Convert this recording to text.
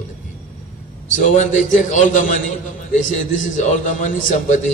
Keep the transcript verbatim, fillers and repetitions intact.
So when they take all the money, they say this is all the money, somebody.